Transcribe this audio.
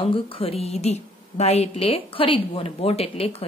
ખરીદી. બાય એટલે ખરીદવું અને બોટ એટલે.